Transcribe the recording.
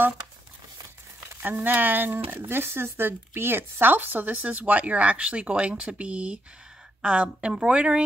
And then this is the bee itself. So this is what you're actually going to be embroidering.